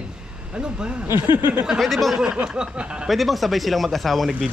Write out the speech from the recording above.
Ano ba? Pwede bang sabay silang mag-asawang nagbibigay?